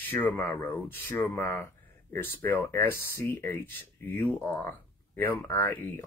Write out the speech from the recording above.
Schurmier Road. Schurmier is spelled Schurmier.